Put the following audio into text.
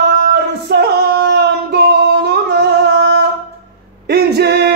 Varsam qoluna, inci.